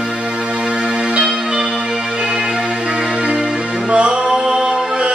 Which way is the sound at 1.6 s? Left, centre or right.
Right.